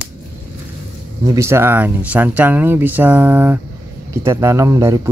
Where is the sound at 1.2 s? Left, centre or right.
Centre.